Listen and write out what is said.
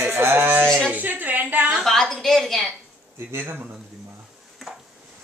ஏய். வேண்டாம். நான் பாத்துக்கிட்டே இருக்கேன். இதே தான் பண்ணுவோம் தெரியுமா?